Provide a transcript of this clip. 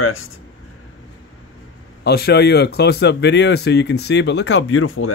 I'll show you a close-up video so you can see, but look how beautiful that.